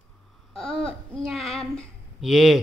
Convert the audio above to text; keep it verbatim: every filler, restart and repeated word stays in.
O yam. ये।